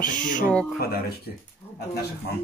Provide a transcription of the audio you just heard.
Шок. Подарочки от наших мам.